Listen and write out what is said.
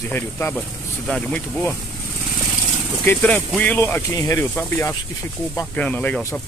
De Reriutaba, cidade muito boa. Eu fiquei tranquilo aqui em Reriutaba e acho que ficou bacana, legal. Sabe